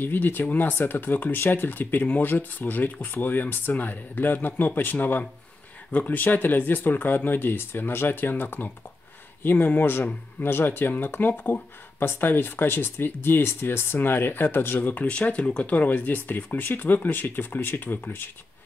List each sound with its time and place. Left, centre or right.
0.0 s speech: left